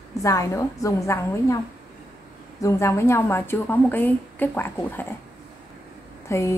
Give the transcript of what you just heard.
dài nữa, dùng dằng với nhau, dùng dằng với nhau mà chưa có một cái kết quả cụ thể. Thì.